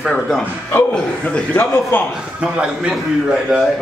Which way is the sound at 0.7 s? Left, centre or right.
Left.